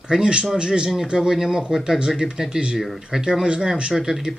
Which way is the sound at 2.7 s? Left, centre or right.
Centre.